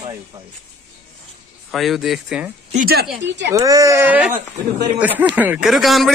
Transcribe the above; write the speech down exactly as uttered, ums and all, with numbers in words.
Five देखते हैं। Teacher. करो कान।